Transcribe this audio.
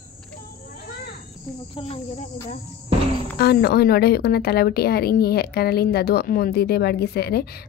ᱵᱚᱪᱷᱚᱨ ᱞᱟᱝ ᱡᱮᱨᱮᱫ ᱮᱫᱟ᱾ ᱟᱨ ᱱᱚᱜᱼᱚᱭ ᱱᱚᱰᱮ ᱦᱩᱭᱩᱜ ᱠᱟᱱᱟ ᱛᱟᱞᱟ ᱵᱤᱴᱤ ᱟᱨ ᱤᱧ ᱦᱮᱡ ᱠᱟᱱᱟᱞᱤᱧ ᱫᱟᱫᱩᱣᱟᱜ ᱢᱚᱱᱫᱤᱨ ᱨᱮ ᱵᱟᱲᱜᱮ ᱥᱮᱫ ᱨᱮ᱾